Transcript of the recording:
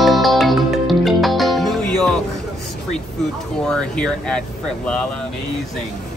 New York street food tour here at Fritlala. Amazing.